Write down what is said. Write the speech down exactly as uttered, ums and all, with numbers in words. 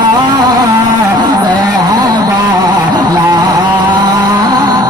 से।